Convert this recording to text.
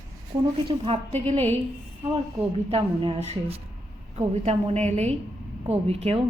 কোনো কিছু ভাবতে গেলেই আমার কবিতা মনে আসে, কবিতা মনে এলেই কবিকেও।